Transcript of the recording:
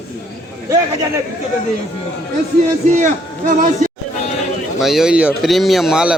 1075. 80 80. ભાઈ, જોઈ લ્યો, પ્રીમિયમ માલ.